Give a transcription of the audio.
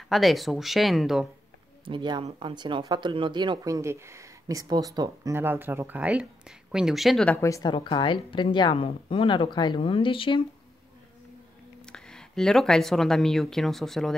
Adesso uscendo, vediamo, anzi no, ho fatto il nodino, quindi mi sposto nell'altra rocaille. Quindi uscendo da questa rocaille prendiamo una rocaille 11. Le rocaille sono da Miyuki, non so se l'ho